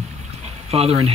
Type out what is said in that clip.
Father in